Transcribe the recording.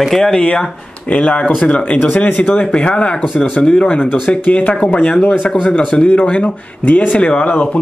Me quedaría en la concentración. Entonces necesito despejar la concentración de hidrógeno. Entonces, ¿quién está acompañando esa concentración de hidrógeno? 10 elevado a la